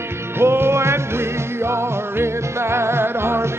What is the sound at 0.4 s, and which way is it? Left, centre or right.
Music, right.